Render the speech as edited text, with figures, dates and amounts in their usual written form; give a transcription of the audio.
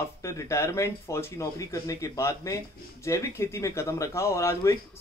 after retirement फौज की नौकरी करने के बाद में जैविक खेती में कदम रखा और आज वो एक